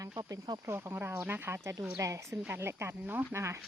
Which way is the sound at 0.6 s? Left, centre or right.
Right.